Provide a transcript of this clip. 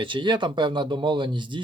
Чи є там певна домовленість?